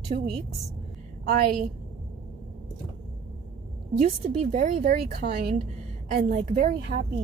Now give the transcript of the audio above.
2 weeks. I used to be very, very kind and like very happy.